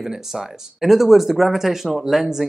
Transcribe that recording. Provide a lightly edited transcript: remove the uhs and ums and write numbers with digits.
its size. In other words, the gravitational lensing